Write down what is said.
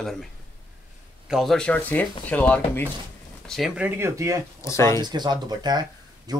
Colour में। Trouser shirt same, shalwar कमीज same print की होती है और साथ इसके साथ दुपट्टा है जो।